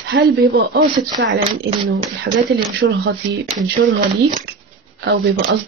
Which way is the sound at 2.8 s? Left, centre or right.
Right.